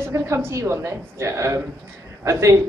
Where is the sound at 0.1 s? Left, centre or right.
Right.